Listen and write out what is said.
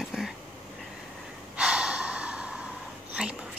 Ever. iMovie.